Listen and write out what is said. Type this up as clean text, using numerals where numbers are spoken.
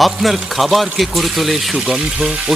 আপনার খাবারকে করে তোলে সুগন্ধ ও।